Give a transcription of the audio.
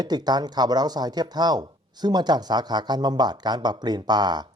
มตริกตันคาร์บอนไดออกไซด์เทียบเท่า ซึ่งมาจากสาขาการบำบัดการปรับเปลี่ยนป่า